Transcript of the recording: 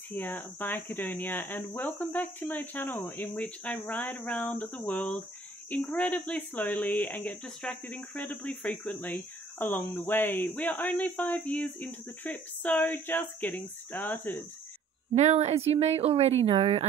Here by Cadonia, and welcome back to my channel in which I ride around the world incredibly slowly and get distracted incredibly frequently along the way. We are only 5 years into the trip, so just getting started. Now, as you may already know,